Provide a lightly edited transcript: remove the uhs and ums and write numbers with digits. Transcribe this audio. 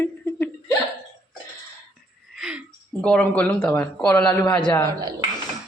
গরম করলাম তো আবার করলা আলু ভাজা। করলা আলু ভাজা।